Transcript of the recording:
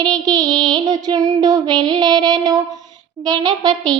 ఏలుచుండు వెల్లరను Ganapati.